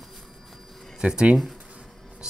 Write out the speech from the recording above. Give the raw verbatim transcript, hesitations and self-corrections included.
Fifteen.